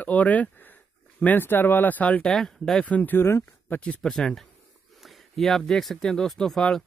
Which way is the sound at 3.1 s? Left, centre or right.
Left.